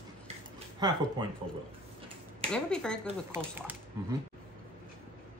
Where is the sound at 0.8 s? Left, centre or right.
Centre.